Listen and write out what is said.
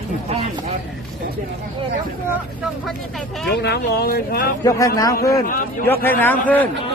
ส่งคนนี้ไปแทน ยกน้ำรอเลยครับ ยกแพ็กน้ำขึ้น ยกแพ็กน้ำขึ้น